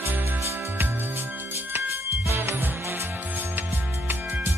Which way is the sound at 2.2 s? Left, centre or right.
Right.